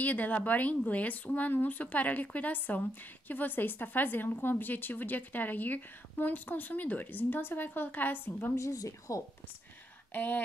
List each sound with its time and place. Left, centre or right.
0.0 s a woman's voice: left
8.5 s speech: left
10.1 s speech: left